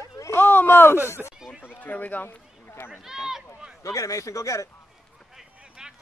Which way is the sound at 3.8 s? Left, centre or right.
Left.